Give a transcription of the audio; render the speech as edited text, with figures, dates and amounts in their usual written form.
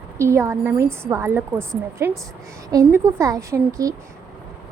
ఈ ఆర్నమెంట్స్ వాళ్ళ కోసమే ఫ్రెండ్స్. ఎందుకు ఫ్యాషన్కి?